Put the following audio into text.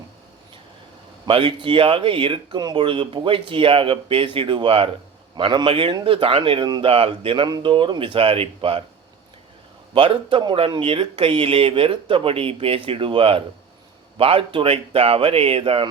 மகிழ்ச்சியாக இருக்கும் பொழுது புகழ்ச்சியாக பேசிடுவார். மனமகிழ்ந்து தான் இருந்தால் தினம்தோறும் விசாரிப்பார். வருத்தமுடன் இருக்கையிலே வெறுத்தபடி பேசிடுவார். வாழ்த்துரைத்த அவரேதான்.